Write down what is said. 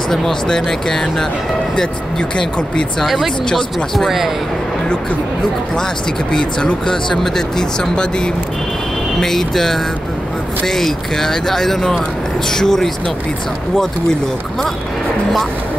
The most than I can that you can call pizza. It like it's just looked gray. Look plastic pizza. Look, some that somebody made fake. I don't know. Sure, it's not pizza. What we look? Ma.